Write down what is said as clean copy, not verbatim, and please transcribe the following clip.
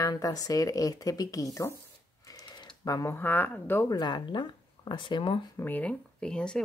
Encanta hacer este piquito. Vamos a doblarla. Hacemos, miren, fíjense.